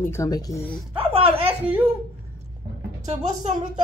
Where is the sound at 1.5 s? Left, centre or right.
Centre.